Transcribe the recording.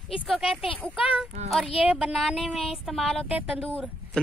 इसको कहते हैं उका। और ये बनाने में इस्तेमाल होते हैं तंदूर।